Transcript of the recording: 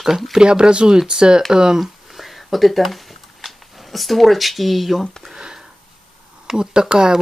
Преобразуется вот это створочки ее. Вот такая.